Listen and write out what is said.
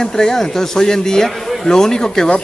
Entregado. Entonces hoy en día lo único que va a